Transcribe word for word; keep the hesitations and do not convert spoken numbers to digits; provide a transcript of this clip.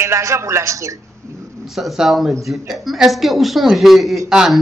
Lajan pou l achte l. Sa, sa on me di. Èske ou sonje ane?